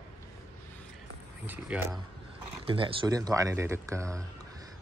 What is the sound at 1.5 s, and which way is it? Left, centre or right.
Speech, centre.